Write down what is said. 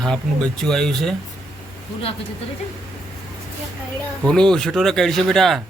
સાપનું બચ્ચું આવ્યું છે. બોલો, શટોરા કઈ છે બેટા?